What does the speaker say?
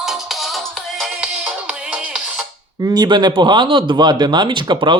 Ніби непогано, два динамічка, правда.